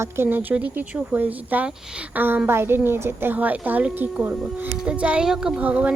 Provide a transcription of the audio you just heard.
থাকে না, যদি কিছু হয়ে যায়, বাইরে নিয়ে যেতে হয় তাহলে কি করব। তো যাই হোক, ভগবান।